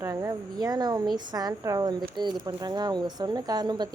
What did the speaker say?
வியானாவுமே Sandra வந்துட்டு இது பண்ணுறாங்க. அவங்க சொன்ன காரணம்.